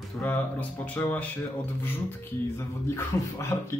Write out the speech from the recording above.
Która rozpoczęła się od wrzutki zawodników Arki.